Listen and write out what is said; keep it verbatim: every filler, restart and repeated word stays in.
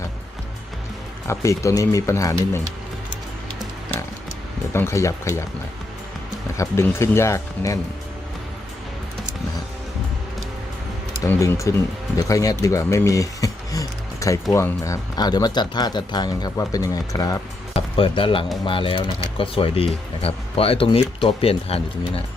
อาปีกตัวนี้มีปัญหานิดหนึ่ง อ่าเดี๋ยวต้องขยับขยับหน่อย นะครับ ดึงขึ้นยากแน่น นะฮะ ต้องดึงขึ้น เดี๋ยวค่อยแงะดีกว่าไม่มี ไขควงนะครับอ้าวเดี๋ยวมาจัดท่าจัดทางกันครับว่าเป็นยังไงครับ เปิดด้านหลังออกมาแล้วนะครับ ก็สวยดีนะครับ เพราะไอ้ตรงนี้ตัวเปลี่ยนถ่านอยู่ตรงนี้นะ